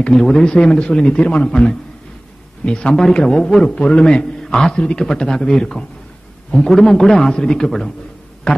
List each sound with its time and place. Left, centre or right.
0.0 s a man's voice: centre
3.6 s a man's voice: left
8.5 s a sound: centre